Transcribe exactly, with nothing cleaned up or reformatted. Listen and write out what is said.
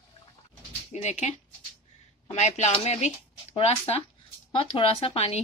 ये देखें, हमारे पुलाव में अभी थोड़ा सा, बहुत थोड़ा सा पानी।